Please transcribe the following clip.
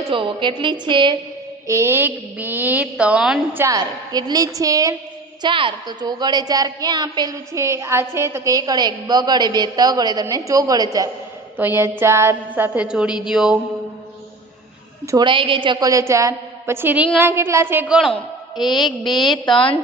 જોવો કેટલી છે? 1, 2, 3, 4. કેટલી છે? 4. તો ચોગડે 4 ક્યાં આપેલું છે? આ છે. તો કે એકડે એક, બગડે બે, તગડે તમને ચોગડે 4. તો અહીંયા 4 સાથે જોડી દો. જોડાઈ ગઈ ચકલીઓ 4. પછી રીંગણા કેટલા છે ગણો. 1, 2, 3.